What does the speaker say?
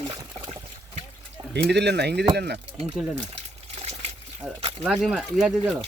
হিন্দি দিলেন না, হিন্দি দিলেন না। হিং তুললেন না। লাঠি ইয়া দিয়ে দিল।